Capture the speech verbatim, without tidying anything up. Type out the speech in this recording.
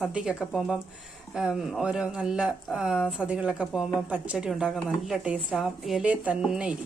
സദ്യക്കൊക്കെ പോകുമ്പം ഓരോ നല്ല സദ്യകളിലൊക്കെ പോകുമ്പം പച്ചടി ഉണ്ടാക്കാൻ നല്ല ടേസ്റ്റ്, ആ ഇലയിൽ തന്നെ ഇരിക്കും.